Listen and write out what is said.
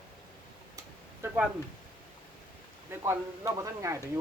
แต่ก่อนเราบ่ทันง่ายไปอยู่